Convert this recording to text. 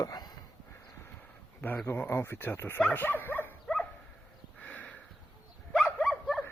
Bergama Amfitiyatrosu var.